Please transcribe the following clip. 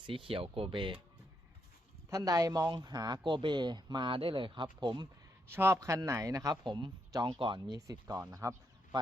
สีเขียวโกเบ ท่านใดมองหาโกเบมาได้เลยครับ ผมชอบคันไหนนะครับ ผมจองก่อนมีสิทธิ์ก่อนนะครับ